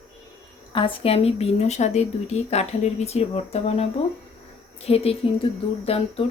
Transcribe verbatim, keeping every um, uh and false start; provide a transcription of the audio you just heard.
আজকে আমি ভিন্ন স্বাদের দুইটি কাঁঠালের বিচির ভর্তা বানাবো। খেতে কিন্তু দুর্দান্ত।